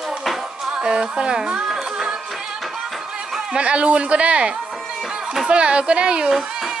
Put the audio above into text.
เออฝรั่ง มันอารูนก็ได้ มันฝรั่งเออก็ได้อยู่